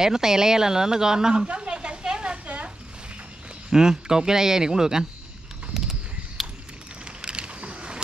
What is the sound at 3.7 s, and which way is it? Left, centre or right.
Speech, centre.